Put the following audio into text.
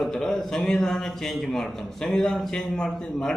ಸಂವಿಧಾನ ಚೇಂಜ್ ಮಾಡ್ತಾನೆ. ಸಂವಿಧಾನ ಚೇಂಜ್ ಮಾಡಿ.